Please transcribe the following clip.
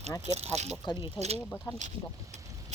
หาเก็บผักบรอกโคลีทะเลบ่ทันดอก